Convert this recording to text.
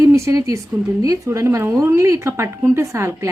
ఈ మిషన్ తీసుకుంటుంది. చూడండి, మనం ఓన్లీ ఇట్లా పట్టుకుంటే చాలు.